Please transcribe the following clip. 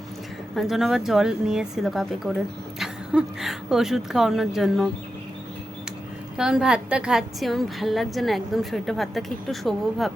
আমার জন্য আবার জল নিয়ে এসেছিলো কাপে করে ওষুধ খাওয়ানোর জন্য। তখন ভাতটা খাচ্ছি, আমার ভাল লাগছে না একদম শরীরটা, ভাতটা খেয়ে একটু শোবো ভাব।